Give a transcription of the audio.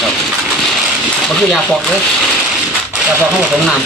ครับ มันคือยาฟอกเลย ยาฟอกเขาผสมน้ำ